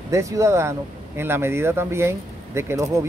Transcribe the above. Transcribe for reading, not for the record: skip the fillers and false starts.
De ciudadanos, en la medida también de que los gobiernos.